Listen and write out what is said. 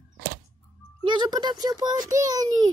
Я запитався по антені.